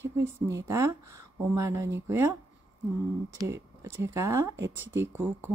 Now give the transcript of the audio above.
피고 있습니다. 5만원이고요. 제가 HD90